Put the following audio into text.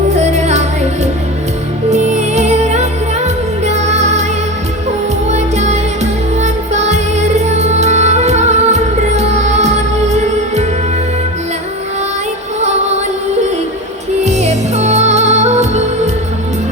ไร มีรักครั้งใด หัวใจเหมือนไฟ ร้อนร้อน หลายคน ที่พบ